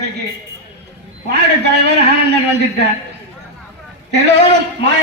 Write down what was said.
Ward தலைவர் ஆனந்தன் வந்துட்டார். எல்லோரும்.